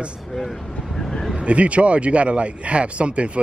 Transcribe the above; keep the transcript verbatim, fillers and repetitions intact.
Yeah. If you charge, you gotta like have something for.